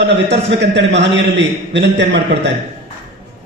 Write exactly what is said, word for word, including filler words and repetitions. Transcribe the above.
ವಿತರಿಸಬೇಕಂತೇಳಿ ಮಹನೀಯರಲ್ಲಿ ವಿನಂತಿಯನ್ನು ಮಾಡ್ಕೊಳ್ತಾ ಇದ್ದೀನಿ.